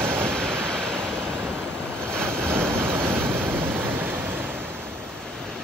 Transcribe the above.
(no speech)